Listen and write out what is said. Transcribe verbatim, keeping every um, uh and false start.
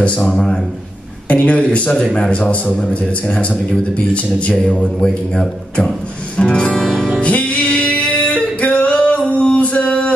Song rhyme. And you know that your subject matter is also limited. It's gonna have something to do with the beach and a jail and waking up drunk. Here goes.